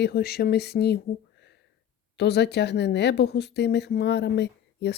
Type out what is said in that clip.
Пригорщами снігу, то затягне небо густими хмарами.